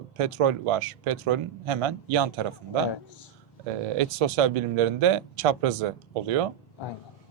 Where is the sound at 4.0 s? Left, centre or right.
Right.